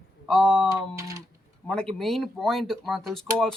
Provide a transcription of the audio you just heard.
మనకి main point మనం తెలుసుకోవాల్సిన.